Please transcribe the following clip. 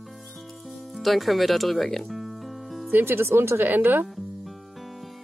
Dann können wir da drüber gehen. Jetzt nehmt ihr das untere Ende.